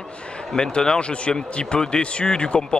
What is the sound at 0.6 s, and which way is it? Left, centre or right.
Speech, left.